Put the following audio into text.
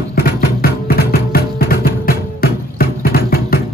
(no speech)